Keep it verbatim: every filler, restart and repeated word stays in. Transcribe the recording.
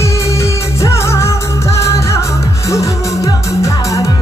정자랑 구경자리.